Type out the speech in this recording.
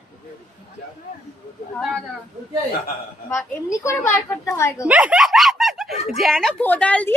এমনি করে বার করতে হয় গো। যেন কোদাল দিয়ে।